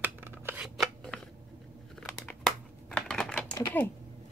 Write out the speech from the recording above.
Okay.